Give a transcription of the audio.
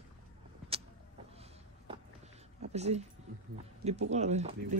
Apa sih? Dipukul apa?